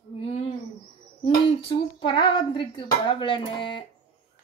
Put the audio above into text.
சூப்பராக வந்திருக்கு பளபளன்னு.